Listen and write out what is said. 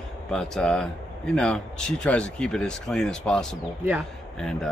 But, you know, she tries to keep it as clean as possible. Yeah. And